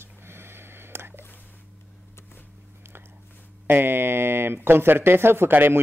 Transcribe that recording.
Con certeza eu ficaré moi.